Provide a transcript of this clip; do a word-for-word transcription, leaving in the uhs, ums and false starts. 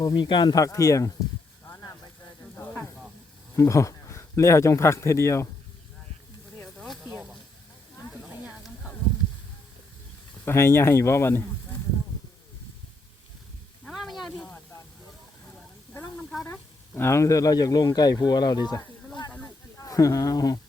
บ่มีการพักเที่ยง บ่แล้วจงพักเธอเดียว เดี๋ยวก็เปลี่ยน มันสิไปยากำเขาลง ไปให้ใหญ่บ่บัดนี้ น้ำมาไม่ใหญ่พี่ ไปลงน้ำเขาได้ เอาเถอะเราอยากลงใกล้ผัวเราดิจ้ะ ไปลงกับลูกพี่ อ้าว